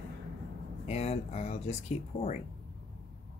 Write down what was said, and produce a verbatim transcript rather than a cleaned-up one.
And I'll just keep pouring.